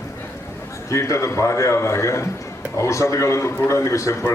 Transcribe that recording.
ಕೀಟದ ಬಾಧೆ ಆದಾಗ ಔಷಧಗಳನ್ನು ಕೂಡ ನೀವು ಸಿಂಪಡಣೆ.